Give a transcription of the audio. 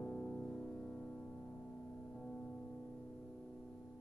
(no speech)